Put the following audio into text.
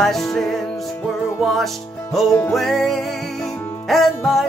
My sins were washed away, and my